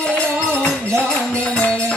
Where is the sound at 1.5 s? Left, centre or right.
Left.